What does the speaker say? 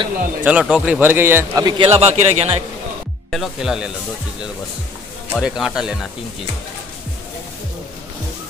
चलो टोकरी भर गई है। अभी केला बाकी रह गया ना एक, ले लो केला ले लो, दो चीज़ ले लो बस, और एक आटा लेना, तीन चीज़।